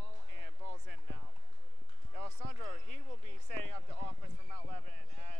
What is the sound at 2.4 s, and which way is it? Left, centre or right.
Basketball bounce, right.